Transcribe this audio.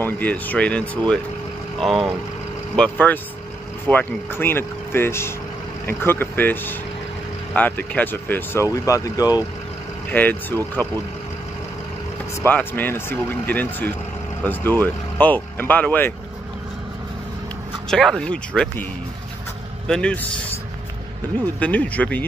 Gonna get straight into it. But first, before I can clean a fish and cook a fish, I have to catch a fish. So we about to go head to a couple spots, man, and see what we can get into. Let's do it. Oh, and by the way, check out the new drippy. The new drippy.